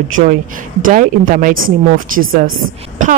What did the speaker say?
Joy, die in the mighty name of Jesus.